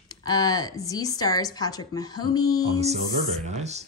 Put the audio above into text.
Z-Stars Patrick Mahomes. On the silver, very nice.